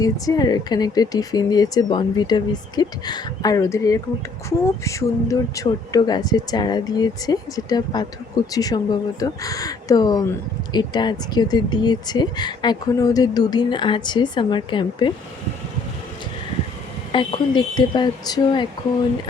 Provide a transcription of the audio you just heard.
দিয়েছে। আর এখানে একটা টিফিন দিয়েছে, বোর্নভিটা বিস্কিট। আর ওদের এরকম একটা খুব সুন্দর ছোট্ট গাছের চারা দিয়েছে, যেটা পাথরকুচি সম্ভবত। তো এটা আজকে ওদের দিয়েছে। এখনও ওদের দুদিন আছে সামার ক্যাম্পে। এখন দেখতে পাচ্ছ এখন।